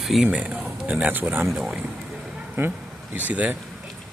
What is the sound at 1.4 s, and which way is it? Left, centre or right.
Speech, centre.